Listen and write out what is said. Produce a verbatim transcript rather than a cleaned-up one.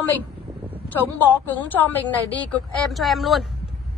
Mình chống bó cứng cho mình này, đi cực êm cho em luôn.